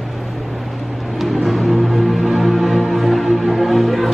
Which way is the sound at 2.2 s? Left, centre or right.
Centre.